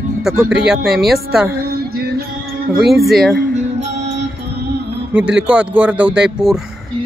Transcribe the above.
Такое приятное место в Индии, недалеко от города Удайпур.